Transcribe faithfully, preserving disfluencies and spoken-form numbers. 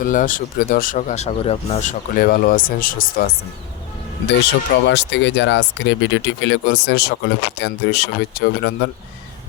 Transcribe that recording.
সুপ্রিয় দর্শক, আশা করি আপনারা সকলে ভালো আছেন, সুস্থ আছেন। দেশ ও প্রবাস থেকে যারা আজকের এই ভিডিওটি প্লে করছেন, সকলের প্রতি আন্তরিক শুভেচ্ছা, অভিনন্দন।